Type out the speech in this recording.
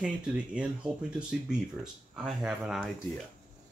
Came to the end hoping to see beavers. I have an idea.